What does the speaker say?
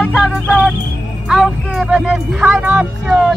Weiter gesund. Aufgeben ist keine Option.